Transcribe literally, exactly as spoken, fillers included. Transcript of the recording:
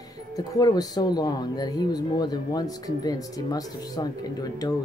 The quarter was so long that he was more than once convinced he must have sunk into a doze.